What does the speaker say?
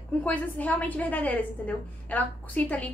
Com coisas realmente verdadeiras, entendeu? Ela cita ali.